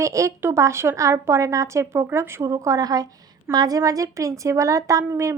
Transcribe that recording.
একটু ভাষণ আর পরে নাচের প্রোগ্রাম শুরু করা হয়। মাঝে মাঝে প্রিন্সিপাল আর তামিমের।